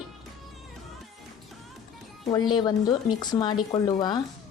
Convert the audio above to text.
ಒಳ್ಳೆ ಒಂದು ಮಿಕ್ಸ್ ಮಾಡಿಕೊಳ್ಳುವ.